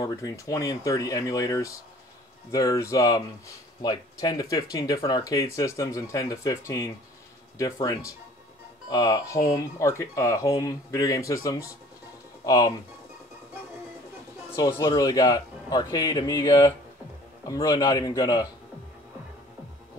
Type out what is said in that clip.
Between 20 and 30 emulators. There's like 10 to 15 different arcade systems and 10 to 15 different home video game systems. So it's literally got arcade, Amiga. I'm really not even gonna.